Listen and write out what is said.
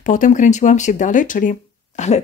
Potem kręciłam się dalej, czyli ale